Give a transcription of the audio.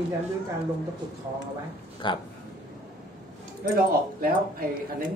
ยืนยันด้วยการลงตะกรุดทองเอาไว้ ครับ แล้วเราออกแล้วไอ้อันนั้น